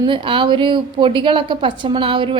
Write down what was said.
ആ ഒരു പൊടികളൊക്കെ പച്ചമണം ആ ഒരു